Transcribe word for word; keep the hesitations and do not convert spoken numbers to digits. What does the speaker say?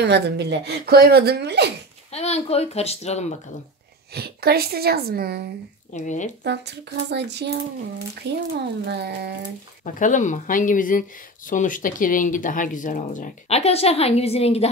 Koymadım bile. Koymadım bile. Hemen koy, karıştıralım bakalım. Karıştıracağız mı? Evet. Ben turkuaz acıyamam. Kıyamam ben. Bakalım mı? Hangimizin sonuçtaki rengi daha güzel olacak? Arkadaşlar, hangimizin rengi daha